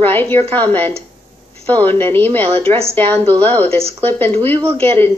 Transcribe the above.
Write your comment, phone and email address down below this clip and we will get in